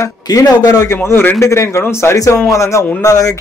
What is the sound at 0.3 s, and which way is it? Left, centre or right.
Speech, left.